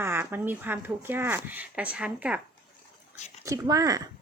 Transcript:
าก มันมีความทุกข์ยาก แต่ฉันกลับ คิดว่า